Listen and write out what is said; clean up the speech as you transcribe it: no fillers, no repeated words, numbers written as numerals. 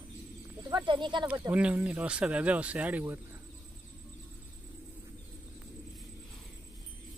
ఇటు పట్టు, నీకన్నా పట్టు. ఉన్ని ఉన్ని వస్తుంది, అదే వస్తుంది, ఆడికి పోతుంది.